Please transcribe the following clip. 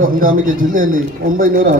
ಹಂಗಾಮಿಗೆ ಜಿಲ್ಲೆಯಲ್ಲಿ 900.